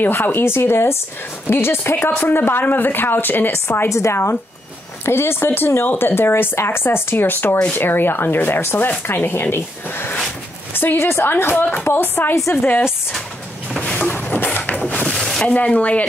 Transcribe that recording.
You how easy it is. You just pick up from the bottom of the couch and it slides down. It is good to note that there is access to your storage area under there, so that's kind of handy. So you just unhook both sides of this and then lay it